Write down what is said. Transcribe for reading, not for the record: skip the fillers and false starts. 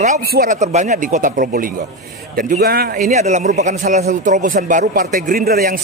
Meraup suara terbanyak di Kota Probolinggo. Dan juga ini adalah merupakan salah satu terobosan baru Partai Gerindra yang